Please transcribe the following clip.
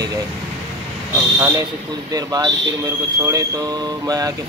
गए। और थाने से कुछ देर बाद फिर मेरे को छोड़े तो मैं आके।